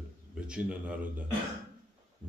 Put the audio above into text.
Većina naroda.